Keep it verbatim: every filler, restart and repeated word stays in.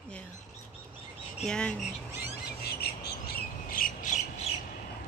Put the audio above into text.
Yeah. Yan.